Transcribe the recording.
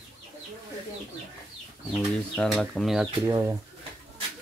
Ahí está la comida criolla.